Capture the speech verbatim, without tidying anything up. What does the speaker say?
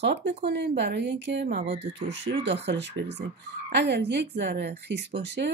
می‌کنیم برای اینکه مواد ترشی رو داخلش بریزیم. اگر یک ذره خیس باشه.